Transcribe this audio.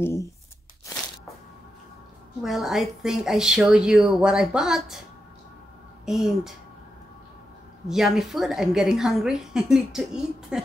Well, I think I showed you what I bought and yummy food. I'm getting hungry. I need to eat.